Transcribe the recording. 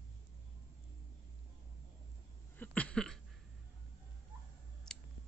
(no speech)